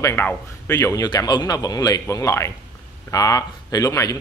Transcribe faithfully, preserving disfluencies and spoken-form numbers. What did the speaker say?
Ban đầu. Ví dụ như cảm ứng nó vẫn liệt, vẫn loạn. Đó, thì lúc này chúng.